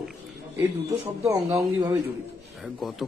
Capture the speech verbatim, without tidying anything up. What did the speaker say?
এই দুটো শব্দ অঙ্গাঙ্গিভাবে জড়িত। গত।